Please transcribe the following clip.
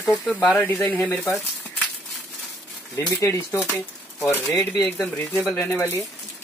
Total 12 design है मेरे पास, limited stock है और रेट भी एकदम रीजनेबल रहने वाली है।